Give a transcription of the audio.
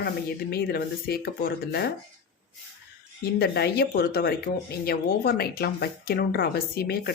நம்ம எதுவுமே இதில் வந்து சேர்க்க போகிறதில்ல. இந்த டையை பொறுத்த வரைக்கும் நீங்கள் ஓவர் நைட்லாம் வைக்கணுன்ற அவசியமே கிடையாது.